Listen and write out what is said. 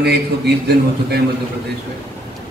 120 दिन हो चुके हैं मध्य प्रदेश में।